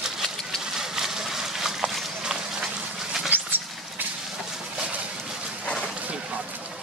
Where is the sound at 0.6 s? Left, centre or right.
Centre.